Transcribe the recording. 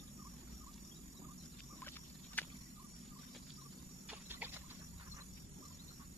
(no speech)